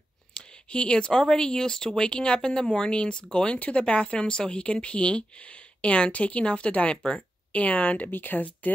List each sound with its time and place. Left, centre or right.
0.3 s speech: centre; by 8.7 s left